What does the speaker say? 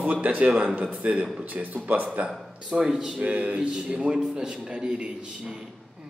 Vuta che bantu atiselebu che superstar. So ichi mwetufuna chinkalire ichi.